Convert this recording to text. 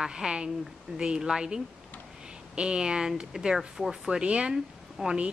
Hang the lighting, and they're 4 foot in on each.